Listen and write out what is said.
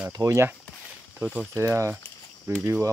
Thôi nhá. Thôi sẽ review.